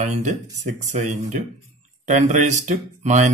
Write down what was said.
0.6 into 10 raised to